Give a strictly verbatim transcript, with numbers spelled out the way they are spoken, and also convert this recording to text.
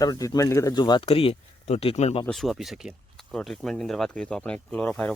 આપણે ટ્રીટમેન્ટની કદાચ જો વાત કરીએ તો ટ્રીટમેન્ટમાં આપણે શું આપી શકીએ? તો ટ્રીટમેન્ટની અંદર વાત કરીએ તો આપણે ક્લોરોફાયરો.